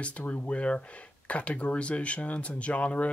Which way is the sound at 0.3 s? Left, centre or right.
Left.